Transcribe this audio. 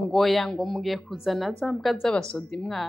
Ngo oya, ngo mugiye kuzana za mbwa z'abasoda imwaro.